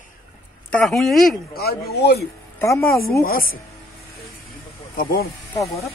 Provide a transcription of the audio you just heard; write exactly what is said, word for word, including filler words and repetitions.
Tá ruim aí, Guilherme? Ai, meu olho. Tá maluco. Fumaça. Tá bom, né? Agora.